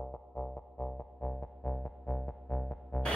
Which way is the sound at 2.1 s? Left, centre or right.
Left.